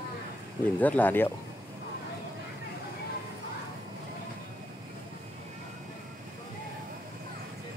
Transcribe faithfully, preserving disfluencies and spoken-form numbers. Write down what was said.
Nhìn rất là điệu.